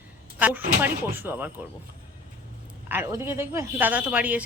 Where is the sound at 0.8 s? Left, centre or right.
Centre.